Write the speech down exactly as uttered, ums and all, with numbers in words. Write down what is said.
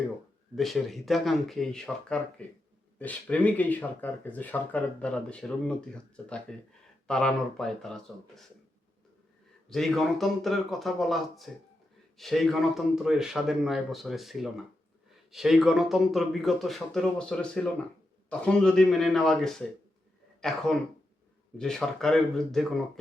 দেশের হিতাকাঙ্ক্ষী এই সরকারকে, দেশপ্রেমিক এই সরকারকে, যে সরকারের দ্বারা দেশের উন্নতি হচ্ছে, তাকে তাড়ানোর পায়ে তারা চলতেছে। যেই গণতন্ত্রের কথা বলা হচ্ছে, সেই গণতন্ত্র এরশাদের নয় বছরে ছিল না, সেই গণতন্ত্র বিগত সতেরো বছরে ছিল না। তখন যদি মেনে নেওয়া গেছে, এখন যে সরকারের বিরুদ্ধে কোনো